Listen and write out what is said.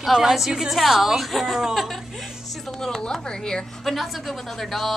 Oh, as you can tell, girl. She's a little lover here, but not so good with other dogs.